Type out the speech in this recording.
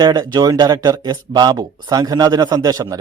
Joint director S Babu സംഘടനാ ദിന സന്ദേശം നൽകി.